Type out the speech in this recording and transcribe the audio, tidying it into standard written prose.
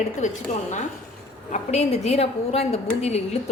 எடுத்து வச்சுட்டோம்னா அப்படியே இந்த ஜீரா பூரா இந்த பூந்தியில் இழுத்து.